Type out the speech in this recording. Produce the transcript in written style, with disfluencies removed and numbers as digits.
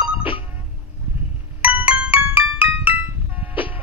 (no speech)